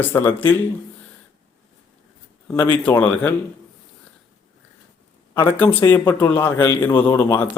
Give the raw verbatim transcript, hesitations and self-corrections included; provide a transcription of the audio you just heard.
ஸ்தலத்தில் நபித்தோழர்கள் அடக்கம் செய்யப்பட்டுள்ளார்கள் என்பதோடு மாத்திரம்.